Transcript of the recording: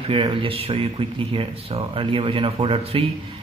Here I will just show you quickly here. So earlier version of 4.3.